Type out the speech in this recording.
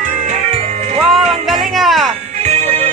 Wow, ang galing ah!